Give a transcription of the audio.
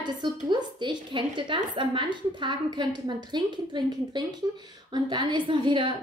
So durstig, kennt ihr das? An manchen Tagen könnte man trinken, trinken, trinken und dann ist man wieder